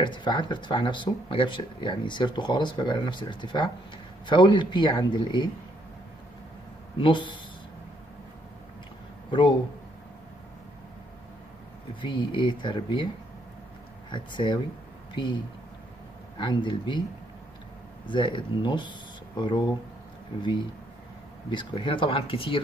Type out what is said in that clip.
الارتفاعات، الارتفاع نفسه ما جابش يعني سيرته خالص، فبقى نفس الارتفاع. فأقول ال P عند ال A نص rho V A تربيع هتساوي P عند ال B زائد نص rho V B square. هنا طبعا كتير.